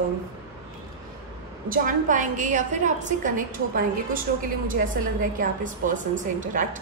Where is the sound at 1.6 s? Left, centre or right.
Right.